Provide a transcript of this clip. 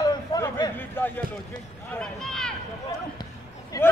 Leave that yellow.